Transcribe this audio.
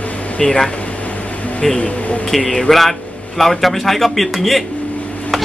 นี่นะ นี่โอเค เวลาเราจะไม่ใช้ก็ปิดอย่างนี้